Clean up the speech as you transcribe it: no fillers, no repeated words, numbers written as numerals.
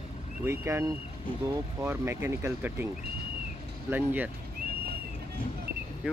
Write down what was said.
We can go for mechanical cutting, plunger. You